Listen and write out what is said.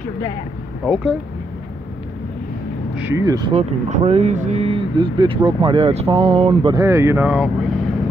Your dad. Okay. She is fucking crazy. This bitch broke my dad's phone, but hey, you know,